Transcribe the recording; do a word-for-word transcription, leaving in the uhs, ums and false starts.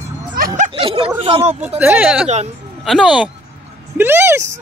Ako sasama, puta Eh, dyan. Ano? Bilis!